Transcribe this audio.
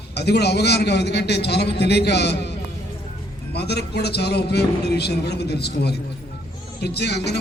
అది కూడా అవగాహన కావాలి. ఎందుకంటే చాలా మంది తెలియక మదర్కి కూడా చాలా ఉపయోగం ఉండే విషయాన్ని కూడా మనం తెలుసుకోవాలి. ప్రత్యేక.